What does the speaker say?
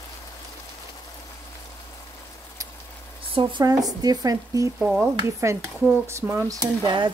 So friends, different people, different cooks, moms and dads.